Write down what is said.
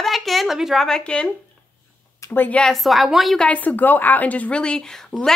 Back in. Let me draw back in. But yes, so I want you guys to go out and just really let